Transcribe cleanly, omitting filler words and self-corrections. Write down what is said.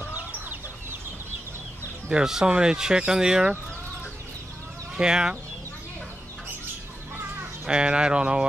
There's so many chicken there, cat, and I don't know.